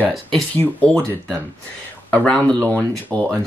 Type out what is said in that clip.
If you ordered them around the launch or